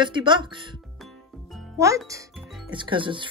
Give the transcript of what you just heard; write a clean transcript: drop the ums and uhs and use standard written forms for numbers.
50 bucks. What? It's because it's